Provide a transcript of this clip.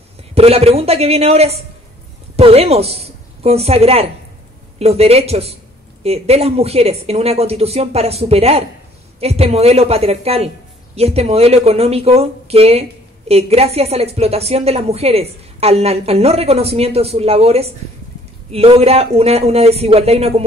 Pero la pregunta que viene ahora es, ¿podemos consagrar los derechos de las mujeres en una constitución para superar este modelo patriarcal y este modelo económico que, gracias a la explotación de las mujeres, al no reconocimiento de sus labores, logra una desigualdad y una